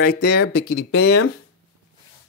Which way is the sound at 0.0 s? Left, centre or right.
Left.